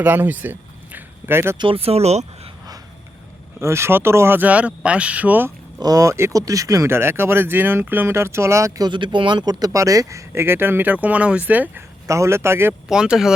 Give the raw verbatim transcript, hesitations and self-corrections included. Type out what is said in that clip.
Run হয়েছে। গাড়িটা চলছে হলো সতেরো হাজার পাঁচশো একত্রিশ কিলোমিটার, একেবারে জেনুইন কিলোমিটার চলা। কেউ যদি প্রমাণ করতে পারে এই গাড়িটার মিটার কমানো হয়েছে, তাহলে তাকে পঞ্চাশ হাজার।